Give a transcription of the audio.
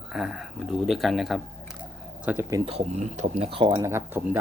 มาดูด้วยกันนะครับ ก็จะเป็นถมนครนะครับ ถม